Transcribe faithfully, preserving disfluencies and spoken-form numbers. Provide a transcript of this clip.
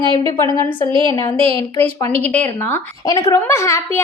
இப்படி பண்ணுங்கன்னு சொல்லி என்னை வந்து என்கரேஜ் பண்ணிக்கிட்டே இருந்தான். எனக்கு ரொம்ப ஹாப்பியாக.